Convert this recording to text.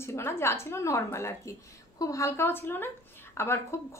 ছিল না, যা ছিল নর্মাল আর কি, খুব হালকাও ছিল না, আবার খুব।